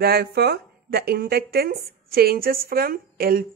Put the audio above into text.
Therefore, the inductance changes from L.